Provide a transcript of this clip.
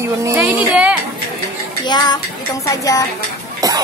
Yuni. Dek, ini, Dek. Ya, hitung saja.